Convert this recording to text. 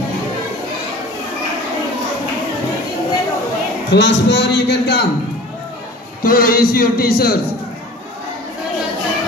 Class 4, you can come. Two is your teachers.